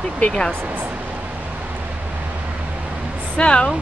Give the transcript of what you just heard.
Big, big houses. So,